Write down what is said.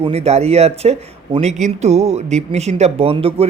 উনি দাঁড়িয়ে আছে, উনি কিন্তু ডিপ মেশিনটা বন্ধ করে।